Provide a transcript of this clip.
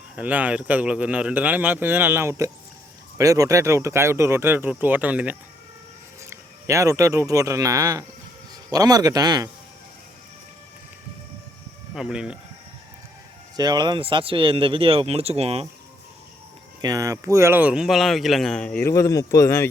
எல்லாம் இருக்காது உங்களுக்கு. இன்னும் 2 நாளைக்கு மழை பெஞ்சதுன்னா எல்லாம் விட்டு அப்படியே ரொட்டேட்டரை விட்டு காய விட்டு ரொட்டேட்டர் விட்டு ஓட்ட வேண்டியதுதான். ஏன் ரொட்டேட்டர் விட்டு ஓட்டுறேன்னா உரமாக இருக்கட்டும் அப்படின்னு. சரி, அவ்வளோதான். இந்த ஷார்ட்ஸ் இந்த வீடியோ முடிச்சுக்குவோம். பூ எவ்வளோ ரொம்பலாம் விற்கலைங்க, 20-30 தான்.